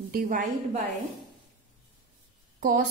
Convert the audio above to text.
Divide by cos.